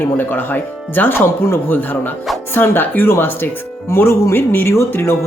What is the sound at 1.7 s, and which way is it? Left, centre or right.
Speech, left.